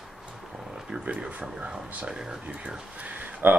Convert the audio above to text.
Pulling up your video from your homicide interview here.